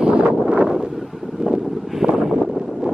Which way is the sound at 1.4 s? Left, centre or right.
Centre.